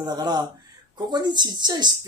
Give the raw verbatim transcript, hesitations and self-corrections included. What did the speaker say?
だから、ここにちっちゃいス